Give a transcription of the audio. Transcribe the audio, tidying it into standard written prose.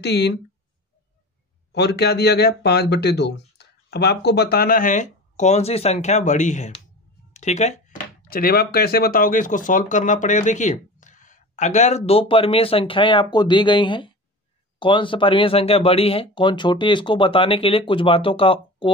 3 और क्या दिया गया 5/2। अब आपको बताना है कौन सी संख्या बड़ी है। ठीक है, चलिए अब आप कैसे बताओगे, इसको सॉल्व करना पड़ेगा। देखिए, अगर दो परिमेय संख्याएं आपको दी गई हैं, कौन सा परिमेय संख्या बड़ी है कौन छोटी है, इसको बताने के लिए कुछ बातों का को